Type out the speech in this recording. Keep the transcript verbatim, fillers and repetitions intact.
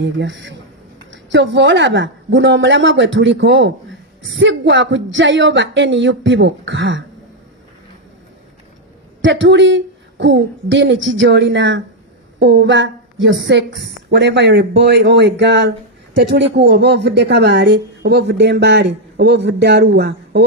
Ebyaffe kyova olaba guno omulamwa gwe tuliko si gwa kuggyayo ba N U P bokka. Tetuli ku ddiini ki gy'olina oba your sex, whatever, you're a boy or a girl. Tetuli ku oba ovudde Kabaale oba ovudde Mbaale oba ovudde Aruwa oba.